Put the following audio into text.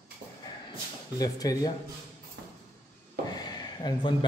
Lift area and one.